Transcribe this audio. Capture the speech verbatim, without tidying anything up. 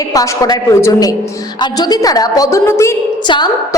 পাশ করার প্রয়োজন নেই। আর যদি তারা পদোন্নতি চান।